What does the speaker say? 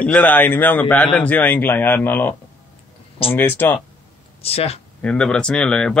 இல்லடா, இனிமே அவங்க பேட்டர்ன்ஸையும் வாங்கிக்கலாம் யாருனாலும், உங்க இஷ்டம். எந்த பிரச்சனையும் இல்லை.